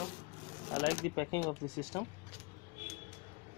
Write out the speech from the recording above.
I like the packing of the system.